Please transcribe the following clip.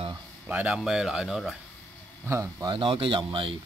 Lại đam mê lại nữa rồi. Phải nói cái dòng này.